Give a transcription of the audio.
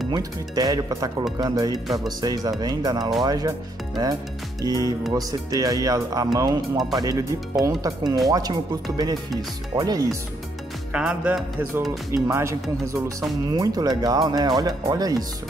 Muito critério para estar colocando aí para vocês à venda na loja, né? E você ter aí à mão um aparelho de ponta com ótimo custo-benefício. Olha isso, cada imagem com resolução muito legal, né? Olha, olha isso.